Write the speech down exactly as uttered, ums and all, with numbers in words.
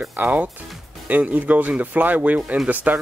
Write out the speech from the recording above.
out and it goes in the flywheel, and the starter.